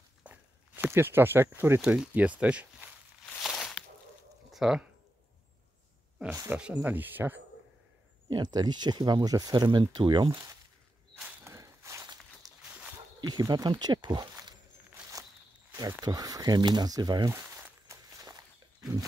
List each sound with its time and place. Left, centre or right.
0.2 s walk: right
0.9 s speech: right
2.0 s speech: centre
3.4 s a sound: centre
6.5 s speech: centre
8.3 s speech: right
11.4 s a sound: right
12.6 s a sound: centre
13.2 s speech: right
16.0 s speech: right
17.3 s a sound: right
17.8 s walk: right